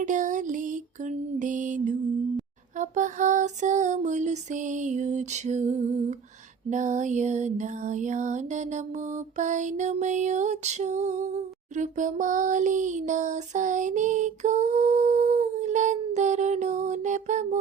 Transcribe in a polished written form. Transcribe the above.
లేకుండేను. అపహాసములు సేయుచు నాయనాయాననము పైనమయోచు కృపమాలిన సైనికులందరును నెపము.